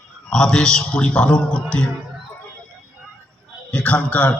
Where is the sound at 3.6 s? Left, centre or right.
Centre.